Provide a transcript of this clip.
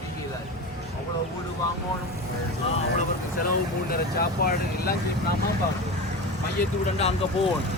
அவ்வளோ வீடு வாங்கணும், அவ்வளோ செலவு, 3 நேரம் சாப்பாடு எல்லாம் நாம பார்க்கணும். மையத்து விடண்டா அங்கே போகணும்.